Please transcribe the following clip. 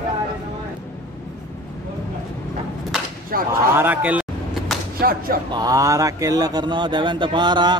පාරක් එල්ල කරනවා දැවැන්ත පාරක්.